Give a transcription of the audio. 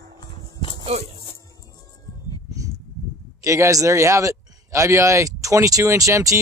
Oh yeah. Okay guys, there you have it. IBI 22-inch MT